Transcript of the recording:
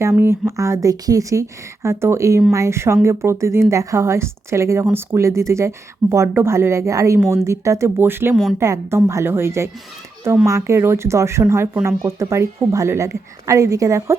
আমি দেখিয়েছি। তো এই মায়ের সঙ্গে প্রতিদিন দেখা হয়, ছেলেকে যখন স্কুলে দিতে যাই বড্ড ভালো লাগে। আর এই মন্দিরটাতে বসলে মনটা একদম ভালো হয়ে যায়। তো মাকে রোজ দর্শন হয়, প্রণাম করতে পারি, খুব ভালো লাগে। আর এদিকে দেখো।